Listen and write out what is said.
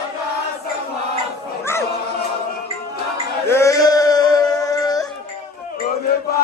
Yeah.